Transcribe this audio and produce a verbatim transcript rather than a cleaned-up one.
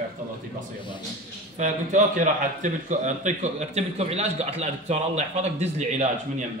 ارتضتي بسيطة. فقلت okay، راح اكتب لكم، أعطيكم، اكتب لكم علاج. قالت لا دكتور، الله يحفظك، دز لي علاج من يمك.